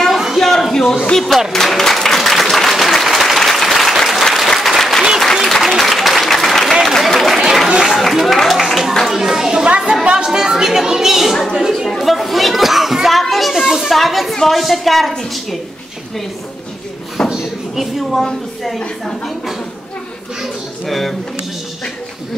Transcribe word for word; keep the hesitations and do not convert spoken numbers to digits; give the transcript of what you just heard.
Георгио от Кипър. Please, please, please. Това са пощенските кутии, в които децата ще поставят своите картички. Please. If you want to say something.